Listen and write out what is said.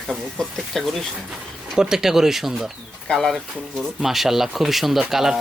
দেখাবো প্রত্যেকটা গরুই সুন্দর। প্রত্যেকটা গরুই সুন্দর, কালারে ফুল গরু। মাশাআল্লাহ, খুবই সুন্দর কালার।